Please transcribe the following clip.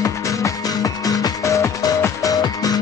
(no speech)